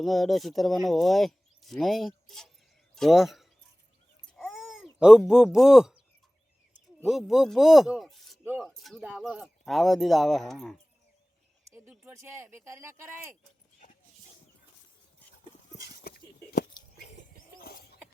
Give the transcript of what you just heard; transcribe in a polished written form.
એડો ચિતરવાનો હોય નહીં તો. બુ બુ બુ બુ બુ. દૂધ આવે. આવે, દૂધ આવે, હા. એ દૂધ છે, બેકારી ના કરાય.